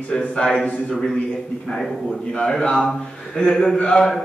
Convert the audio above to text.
To say this is a really ethnic neighbourhood, you know.